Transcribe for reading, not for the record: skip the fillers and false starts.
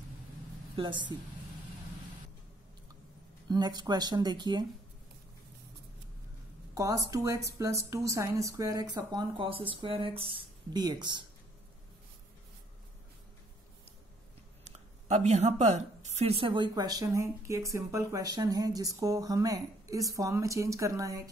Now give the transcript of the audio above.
plus c। Next question देखिए, cos 2x plus 2 sin square x upon cos square x dx। अब यहां पर फिर से वही क्वेश्चन है कि एक सिंपल क्वेश्चन है जिसको हमें इस फॉर्म में चेंज करना है।